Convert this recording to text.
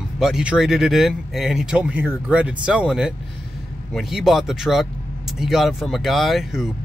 But he traded it in, and he told me he regretted selling it. When he bought the truck, he got it from a guy who